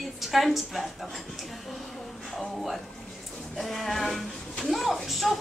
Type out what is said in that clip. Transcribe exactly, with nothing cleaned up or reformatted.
Чекаємо четвертого. От. Е, ну, що.